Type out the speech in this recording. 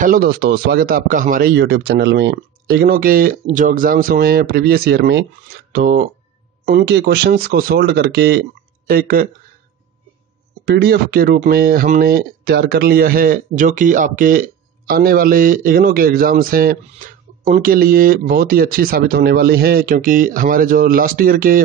Hello दोस्तों, स्वागत है आपका हमारे यूट्यूब चैनल में। इग्नू के जो एग्ज़ाम्स हुए हैं प्रीवियस ईयर में, तो उनके क्वेश्चंस को सोल्व करके एक पीडीएफ के रूप में हमने तैयार कर लिया है, जो कि आपके आने वाले इग्नू के एग्ज़ाम्स हैं उनके लिए बहुत ही अच्छी साबित होने वाली है, क्योंकि हमारे जो लास्ट ईयर के